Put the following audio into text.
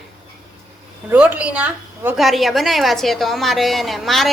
રોટલીના વઘારિયા બનાવ્યા છે, તો અમારે ને મારે.